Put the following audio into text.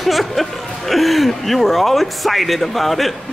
You were all excited about it.